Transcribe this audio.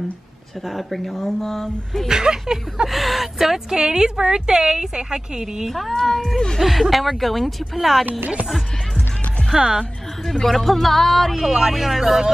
So I thought I'd bring you all along. So it's Katie's birthday. Say hi, Katie. Hi. And we're going to Pilates. Huh? We're going to Pilates. Pilates.